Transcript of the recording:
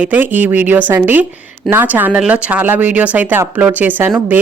అయితే ఈ వీడియోస్ అండి. నా ఛానల్లో చాలా వీడియోస్ అయితే అప్లోడ్ చేశాను.